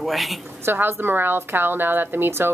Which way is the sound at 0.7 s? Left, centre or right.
Right.